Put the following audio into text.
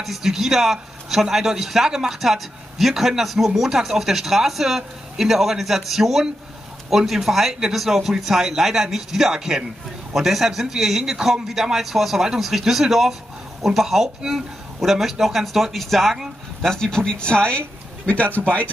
Dygida schon eindeutig klar gemacht hat, wir können das nur montags auf der Straße in der Organisation und im Verhalten der Düsseldorfer Polizei leider nicht wiedererkennen. Und deshalb sind wir hier hingekommen, wie damals vor das Verwaltungsgericht Düsseldorf, und behaupten oder möchten auch ganz deutlich sagen, dass die Polizei mit dazu beiträgt,